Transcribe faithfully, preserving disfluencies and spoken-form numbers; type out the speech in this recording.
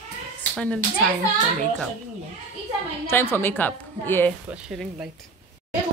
It's finally time for makeup. Time for makeup. Yeah. For sharing light.